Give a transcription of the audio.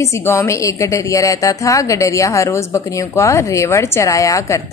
किसी गांव में एक गडरिया रहता था। गडरिया हर रोज बकरियों का रेवड़ चराया करता।